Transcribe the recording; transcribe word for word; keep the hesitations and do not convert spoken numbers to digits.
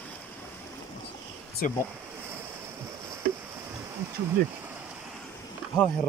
C'est bon. تشوف ليك هاي.